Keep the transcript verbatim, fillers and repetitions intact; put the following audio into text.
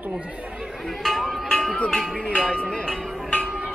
तो तू तो दिख भी नहीं रहा इसमें।